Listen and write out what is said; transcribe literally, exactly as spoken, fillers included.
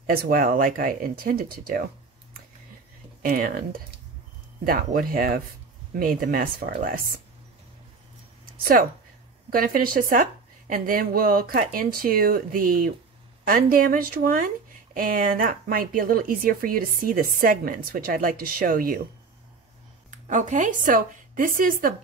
as well, like I intended to do. And that would have made the mess far less. So I'm gonna finish this up, and then we'll cut into the undamaged one, and that might be a little easier for you to see the segments, which I'd like to show you. Okay, so this is the